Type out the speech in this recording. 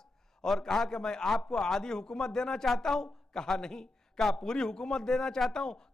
और कहा कि मैं आपको आधी हुकूमत देना चाहता हूं। कहा नहीं। कहा पूरी हुकूमत देना चाहता हूं।